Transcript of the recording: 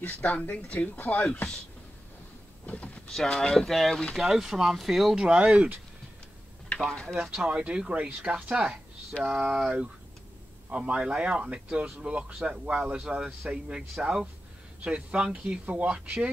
You're standing too close. So there we go from Anfield Road. That's how I do grey scatter. So on my layout, and it does look well, as I say myself. So thank you for watching.